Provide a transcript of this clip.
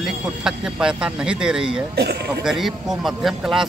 को ठग के पैसा नहीं दे रही है और गरीब को, मध्यम क्लास।